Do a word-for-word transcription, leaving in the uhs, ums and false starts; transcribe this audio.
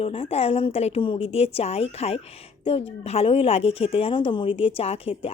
না, তাই ভাবলাম তাহলে একটু মুড়ি দিয়ে চাই খাই। তো ভালোই লাগে খেতে, জানো তো, মুড়ি দিয়ে চা খেতে।